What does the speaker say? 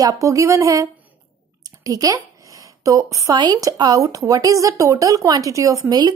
आपको गिवन है, ठीक है। तो find out what is the total quantity of milk.